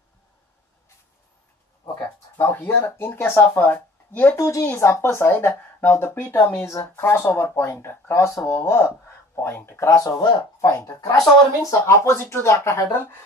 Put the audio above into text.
Okay, now here in case of A2G is upper side, now the P term is crossover point, crossover point, crossover point. Crossover means opposite to the octahedral.